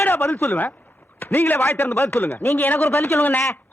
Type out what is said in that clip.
பதில் சொல்லுவேன்? நீங்களே வாய் திறந்து பதில் சொல்லுங்க. நீங்க எனக்கு ஒரு பதில் சொல்லுங்கண்ணே.